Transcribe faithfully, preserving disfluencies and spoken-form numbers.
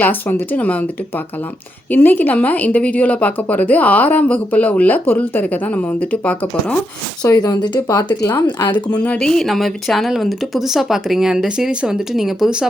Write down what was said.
Class வந்துட்டு நம்ம வந்துட்டு பார்க்கலாம். இன்றைக்கி நம்ம இந்த வீடியோவில் பார்க்க போகிறது ஆறாம் வகுப்பில் உள்ள பொருள் தருக தான் நம்ம வந்துட்டு பார்க்க போகிறோம். ஸோ இதை வந்துட்டு பார்த்துக்கலாம். அதுக்கு முன்னாடி நம்ம சேனல் வந்துட்டு புதுசாக பார்க்குறீங்க, அந்த சீரீஸை வந்துட்டு நீங்கள் புதுசாக.